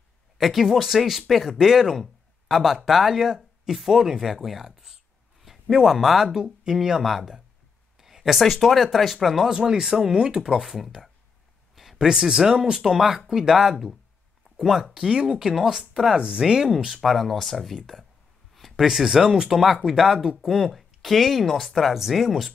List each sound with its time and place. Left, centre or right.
0.4 s speech: centre
8.0 s a sound: centre
8.5 s speech: centre
9.5 s speech: centre
11.7 s a sound: centre
12.1 s speech: centre
15.0 s speech: centre
15.2 s speech: centre
16.2 s speech: right
16.9 s speech: centre
18.5 s a sound: centre
19.0 s speech: centre